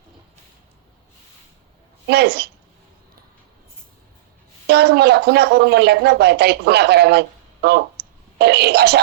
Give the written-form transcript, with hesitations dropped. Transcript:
नाही झालं. तेव्हा तुम्हाला खुना करून म्हणलात ना बाय ताई, खुना करा माई. हो. तर एक अशा.